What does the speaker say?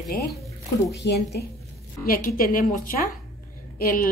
Ve, crujiente. Y aquí tenemos ya el